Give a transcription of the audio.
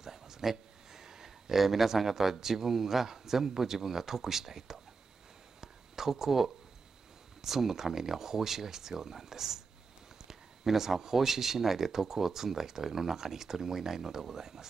ざいますね。皆さん方は全部自分が得したいと。徳を積むためには奉仕が必要なんです。皆さん、奉仕しないで徳を積んだ人は世の中に一人もいないのでございます。